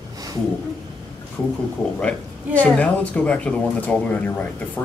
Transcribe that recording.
Cool. Cool, cool, cool, right? Yeah. So now let's go back to the one that's all the way on your right. The first.